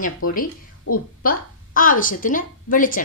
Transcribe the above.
മഞ്ഞപ്പൊടി, ഉപ്പ്, ആവശ്യത്തിന് വെളിച്ചെണ്ണ.